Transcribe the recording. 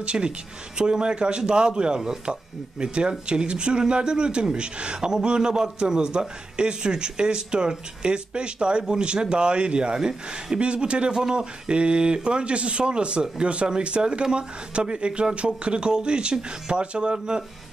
Çelik. Soyulmaya karşı daha duyarlı. Metal çeliksimsi ürünlerden üretilmiş. Ama bu ürüne baktığımızda S3, S4, S5 dahi bunun içine dahil yani. Biz bu telefonu öncesi sonrası göstermek isterdik ama tabii ekran çok kırık olduğu için parçalarını